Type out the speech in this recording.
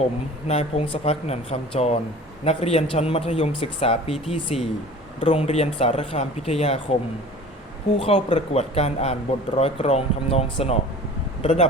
ผมนายพงศภัค หนันคำจร นักเรียนชั้นมัธยมศึกษาปีที่ 4 โรงเรียนสารคามพิทยาคม ผู้เข้าประกวดการอ่านบทร้อยกรองทำนองเสนาะ ระดับ